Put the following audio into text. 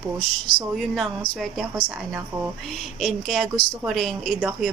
Push. So, yun lang, swerte ako sa anak ko. And kaya gusto ko ring i-document.